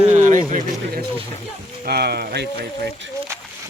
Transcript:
Right, right, right.